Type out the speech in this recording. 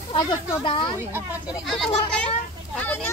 Ay, gusto da?